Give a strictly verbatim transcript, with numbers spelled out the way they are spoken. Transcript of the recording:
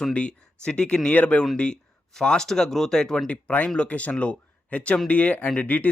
ఉండి, సిటీకి near by ఉండి, ఫాస్ట్గా గ్రోత్ అయ్యేటువంటి ప్రైమ్ లొకేషన్లో HMDA and DT.